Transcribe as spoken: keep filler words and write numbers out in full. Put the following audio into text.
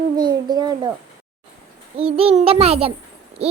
Video ഇടും. ഇതിന്റെ മരം.